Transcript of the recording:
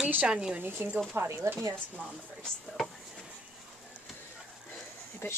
Leash on you and you can go potty. Let me ask Mom first, though. I bet.